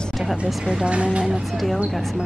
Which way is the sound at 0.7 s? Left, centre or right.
Right.